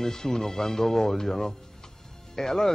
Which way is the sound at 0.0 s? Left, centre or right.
Centre.